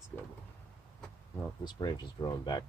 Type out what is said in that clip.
It's good. Well, this branch is growing back.